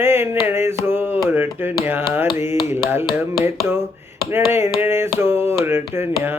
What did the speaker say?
નેણે સોરઠ ન્યારી લાલ, મેં તો નેણે નેણે સોરઠ.